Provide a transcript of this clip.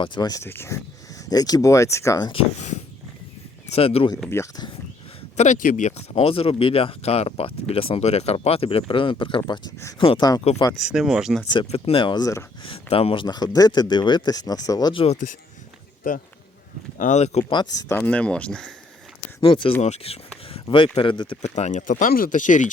Бачите, які бувають цікавинки. Це другий об'єкт. Третій об'єкт — озеро біля Карпат, біля санаторія Карпати, біля Перлини Прикарпаття. Ну, там купатись не можна, це питне озеро. Там можна ходити, дивитись, насолоджуватись. Та. Але купатися там не можна. Ну, це знову ж таки, щоб випередити питання. Та там же тече річка.